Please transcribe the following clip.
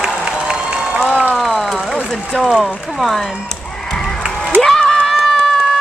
Oh, that was a door. Come on. Yeah!